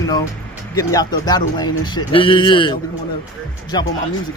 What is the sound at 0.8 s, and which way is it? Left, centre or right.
Speech, centre.